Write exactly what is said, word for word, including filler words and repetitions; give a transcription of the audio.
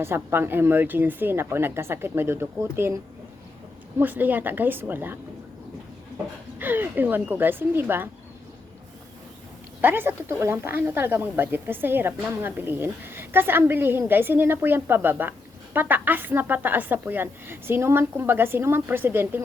Sa pang-emergency na pag nagkasakit may dudukutin. Mostly yata guys, wala. Ewan ko guys, hindi ba? Para sa totoo lang, paano talaga mag-budget? Kasi hirap na mga bilihin. Kasi ang bilihin guys, hindi na po yan pababa. Pataas na pataas na po yan. Sino man, kumbaga, sino man presidente.